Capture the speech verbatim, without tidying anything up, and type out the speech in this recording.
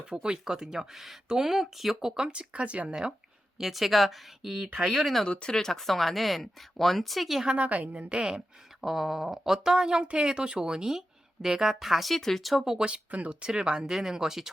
보고 있거든요. 너무 귀엽고 깜찍하지 않나요? 예, 제가 이 다이어리나 노트를 작성하는 원칙이 하나가 있는데 어, 어떠한 형태에도 좋으니 내가 다시 들춰보고 싶은 노트를 만드는 것이.